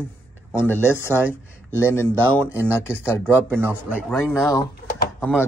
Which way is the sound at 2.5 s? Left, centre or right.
Centre.